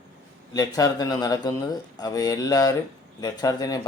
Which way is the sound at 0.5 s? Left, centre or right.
Centre.